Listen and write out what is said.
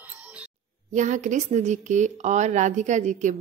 यहाँ कृष्ण जी के और राधिका जी के।